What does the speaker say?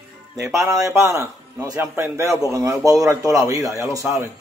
De pana, de pana, no sean pendejos porque no les va a durar toda la vida, ya lo saben.